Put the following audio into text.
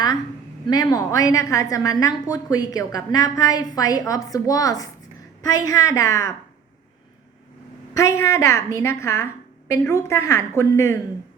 แม่หมออ้อยนะคะจะมานั่งพูดคุยเกี่ยวกับหน้าไพ่ Five of Swords ไพ่ห้าดาบ ไพ่ห้าดาบนี้นะคะ เป็นรูปทหารคนหนึ่ง